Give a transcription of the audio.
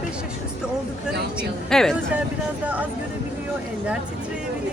5 yaş üstü oldukları için gözler biraz daha az görebiliyor, eller titreyebiliyor.